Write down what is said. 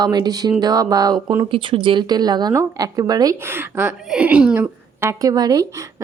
Medicine দেওয়া বা কোনো কিছু জেল টেল লাগানো একেবারেই।